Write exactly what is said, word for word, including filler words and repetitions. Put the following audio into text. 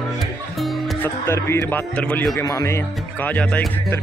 सत्तर पीर बहत्तर वलियों के मामे कहा जाता है कि सत्तर।